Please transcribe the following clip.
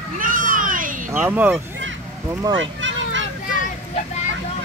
9. Almost. One more.